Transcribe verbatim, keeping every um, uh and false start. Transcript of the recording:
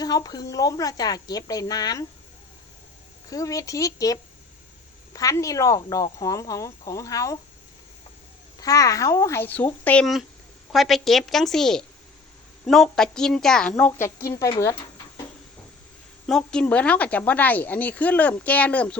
เฮาพึ่งล้มแล้วจ้ะเก็บได้นาน คือวิธีเก็บ พันธุ์อีหลอกดอกหอมของของเฮา ถ้าเฮาให้สุกเต็ม ค่อยไปเก็บจังซี่ นกก็กินจ้ะนกจะกินไปเบิด นกกินเบิดเฮาก็จะบ่ได้ อันนี้คือเริ่มแก่เริ่ม